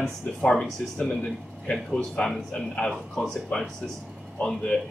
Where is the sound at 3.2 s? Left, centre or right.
Left.